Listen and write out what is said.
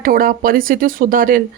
आठवडा परिस्थिती सुधारेल.